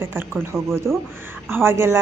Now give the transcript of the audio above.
ಕರ್ಕೊಂಡು ಹೋಗೋದು. ಅವಾಗೆಲ್ಲ.